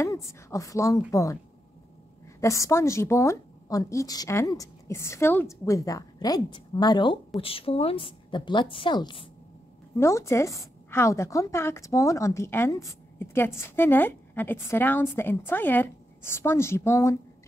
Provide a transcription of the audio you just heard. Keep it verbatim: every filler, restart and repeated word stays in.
Ends of long bone. The spongy bone on each end is filled with the red marrow, which forms the blood cells. Notice how the compact bone on the ends, it gets thinner and it surrounds the entire spongy bone.